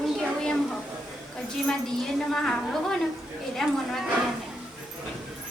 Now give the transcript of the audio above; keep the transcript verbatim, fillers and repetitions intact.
કેવું એમ હો કે જે મારા દિયરને માં હાવરો હો ને, એ માનવા તૈયાર નહીં.